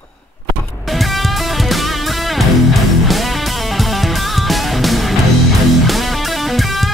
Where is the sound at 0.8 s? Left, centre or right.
Centre.